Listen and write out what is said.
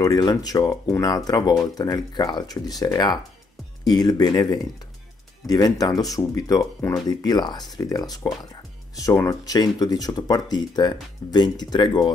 Lo rilanciò un'altra volta nel calcio di Serie A, il Benevento, diventando subito uno dei pilastri della squadra. Sono 118 partite, 23 gol.